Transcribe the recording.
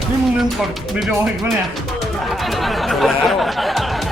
นี่มึงลืมกดวิดีโออีกวะเนี่ย แล้ว